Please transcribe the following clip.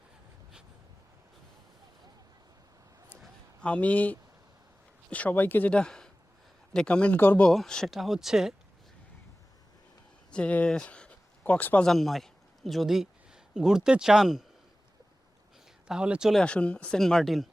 আমি সবাইকে যেটা রেকমেন্ড করব সেটা হচ্ছে যে কক্সবাজার নয়, যদি ঘুরতে চান তাহলে চলে আসুন সেন্ট মার্টিন।